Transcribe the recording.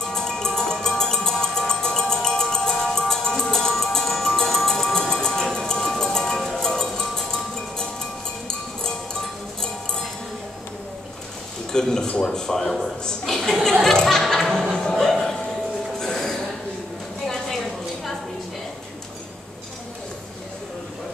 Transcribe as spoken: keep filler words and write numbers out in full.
We couldn't afford fireworks. Hang on, hang on. Can you pass me a chair?